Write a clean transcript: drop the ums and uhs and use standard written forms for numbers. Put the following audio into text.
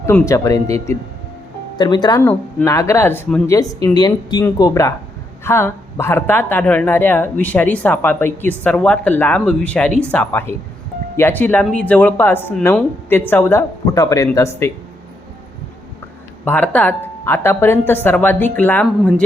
तुमच्यापर्यंत येतील. तर मित्रांनो, नागराज म्हणजेच Indian king cobra हा भारतात आढळणाऱ्या विषारी सापापैकी सर्वात लांब विषारी साप आहे. याची लांबी जवळपास 9 ते 14 फुटापर्यंत असते. भारतात आतापर्यंत सर्वाधिक लांब म्हणजे.